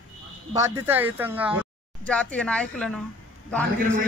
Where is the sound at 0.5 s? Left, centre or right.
Centre.